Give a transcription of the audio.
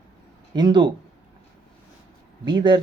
ಇಂದು Bidar.